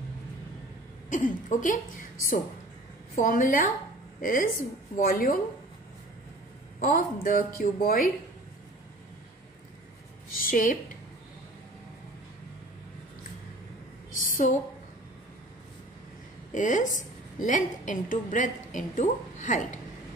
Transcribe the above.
Okay, so formula is volume of the cuboid shaped soap is length into breadth into height.